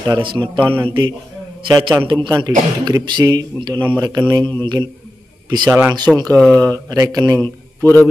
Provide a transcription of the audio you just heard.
Saudara semeton. Nanti saya cantumkan di deskripsi untuk nomor rekening, mungkin bisa langsung ke rekening Pura.